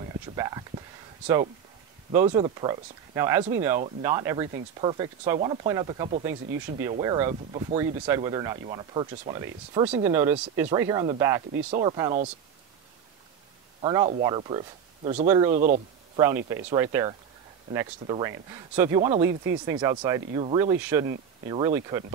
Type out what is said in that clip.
Out your back. So those are the pros. Now, as we know, not everything's perfect, so I want to point out a couple of things that you should be aware of before you decide whether or not you want to purchase one of these. First thing to notice is right here on the back, these solar panels are not waterproof. There's literally a little frowny face right there next to the rain. So if you want to leave these things outside, you really shouldn't, you really couldn't.